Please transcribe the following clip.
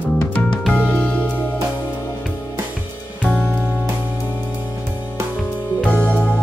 (no speech)